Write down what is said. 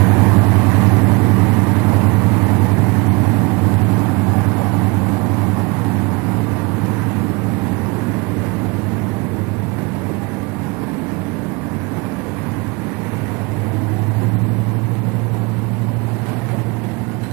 (no speech)